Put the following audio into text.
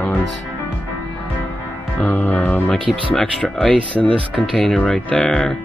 Gallons. I keep some extra ice in this container right there.